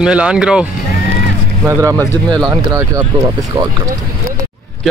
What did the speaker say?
में ऐलान कराओ, मैं ज़रा मस्जिद में ऐलान करा के आपको वापस कॉल करता हूँ।